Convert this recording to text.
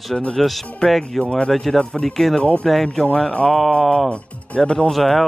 Een respect, jongen, dat je dat voor die kinderen opneemt, jongen. Oh, jij bent onze held.